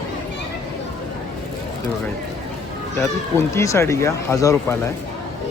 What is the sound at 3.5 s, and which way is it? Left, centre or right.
Speech, centre.